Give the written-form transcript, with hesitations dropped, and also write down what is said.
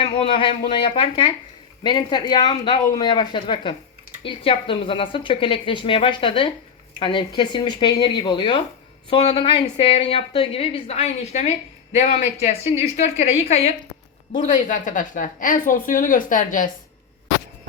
Hem ona hem buna yaparken benim yağım da olmaya başladı bakın. İlk yaptığımızda nasıl çökelekleşmeye başladı. Hani kesilmiş peynir gibi oluyor. Sonradan aynı Seher'in yaptığı gibi biz de aynı işlemi devam edeceğiz. Şimdi 3-4 kere yıkayıp buradayız arkadaşlar. En son suyunu göstereceğiz.